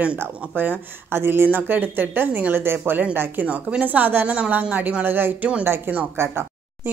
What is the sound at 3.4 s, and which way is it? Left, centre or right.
A woman's voice, right.